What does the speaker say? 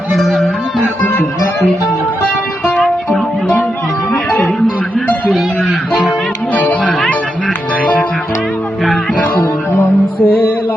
หารครับผมบอกว่าเป็น ซอฟต์พาวเวอร์ของยโสธรนั่นคือลาครับโอ้ว่าง่ายไหลนะครับ การประกวด ลงเสล